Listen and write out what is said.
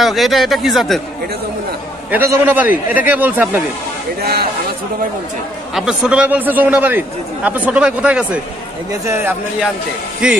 এটা এটা কি জাতের? এটা যমুনা। এটা যমুনাপাড়ি। এটা কে বলছে আপনাকে? এটা আমার ছোট ভাই বলছে। আপনার ছোট ভাই বলছে যমুনাপাড়ি? আপনার ছোট ভাই কোথায় গেছে? গেছে আপনার ইয়ে আনতে। কি?